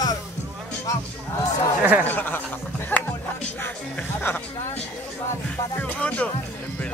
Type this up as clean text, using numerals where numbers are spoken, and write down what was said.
¡Qué puto!